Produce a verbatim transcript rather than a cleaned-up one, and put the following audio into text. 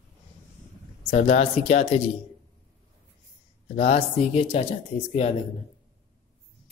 सरदार सिंह क्या थे जी? राज सिंह के चाचा थे, इसको याद रखना।